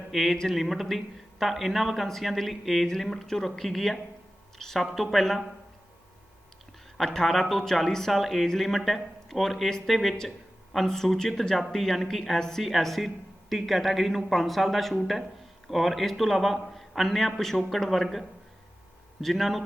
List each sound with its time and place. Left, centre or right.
0.1 s a woman's voice: centre
6.9 s speech: centre